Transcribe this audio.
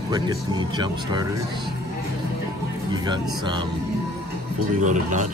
Quick at the Jumpstarters. You got some fully loaded nachos.